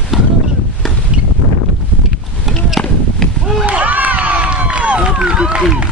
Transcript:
40-15.